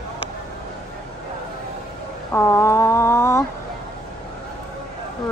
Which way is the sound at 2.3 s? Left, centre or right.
Centre.